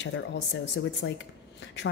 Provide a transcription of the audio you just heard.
other also. So it's like trying